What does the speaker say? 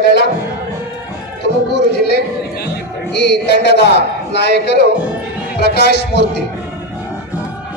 ತುಮಕೂರು ಜಿಲ್ಲೆ. ಈ ತಂಡದ ನಾಯಕರು ಪ್ರಕಾಶ್ ಮೂರ್ತಿ.